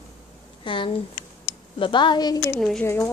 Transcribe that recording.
And bye-bye. Let me show you.